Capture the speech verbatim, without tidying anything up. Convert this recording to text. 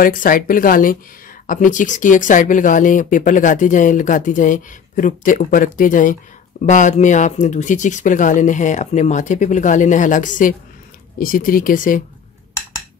और एक साइड पे लगा लें, अपनी चिक्स की एक साइड पे लगा लें, पेपर लगाते जाएं लगाती जाएं, फिर ऊपर रखते जाएं। बाद में आपने दूसरी चिक्स पे लगा लेना है, अपने माथे पे भी लगा लेना है अलग से, इसी तरीके से।